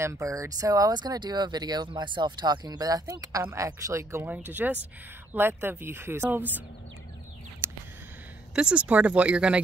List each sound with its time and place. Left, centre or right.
0.0 s speech: right
3.5 s speech: right
4.3 s speech: right
8.5 s speech: centre